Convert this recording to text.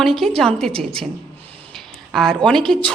অনেকে জানতে চেয়েছেন, আর অনেকে।